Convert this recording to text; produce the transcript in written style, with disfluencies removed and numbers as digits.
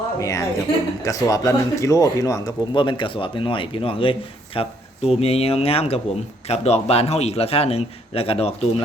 แม่นครับผมกระสอบละ1 กิโลพี่น้องครับผมบ่แม่นกระสอบน้อยๆพี่น้องเอ้ยครับตูมใหญ่ๆงามๆครับผมครับดอกบานเฮาอีกราคาหนึ่งแล้วก็ดอกตูม